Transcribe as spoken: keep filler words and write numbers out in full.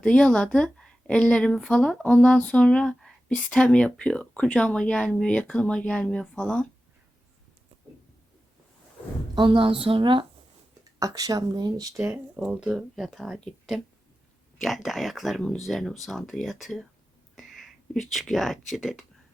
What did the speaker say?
Yaladı ellerimi falan. Ondan sonra bir sitem yapıyor. Kucağıma gelmiyor, yakınıma gelmiyor falan. Ondan sonra akşamleyin işte oldu, yatağa gittim. Geldi ayaklarımın üzerine uzandı, yatıyor. Üç kağıtçı dedim.